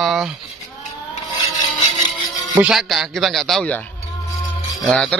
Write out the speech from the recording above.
pusaka, kita nggak tahu ya. Nah,